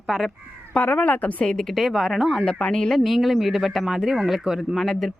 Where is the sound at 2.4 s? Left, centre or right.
Left.